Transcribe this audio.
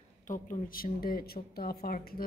Toplum içinde çok daha farklı.